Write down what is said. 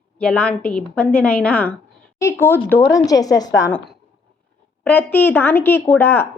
ఎలాంటి ఇబ్బందినైనా నీకు దూరం చేసేస్తాను. ప్రతి దానికి కూడా.